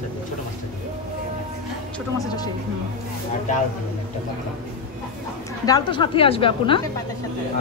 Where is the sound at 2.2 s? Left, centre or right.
Centre.